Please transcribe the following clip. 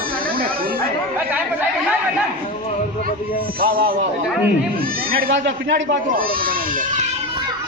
வா வா வா. பின்னாடி பார்த்து, பின்னாடி பார்த்து.